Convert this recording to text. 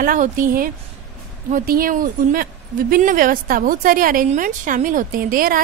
होती हैं, उनमें विभिन्न व्यवस्था, बहुत सारी अरेंजमेंट शामिल होते हैं। There are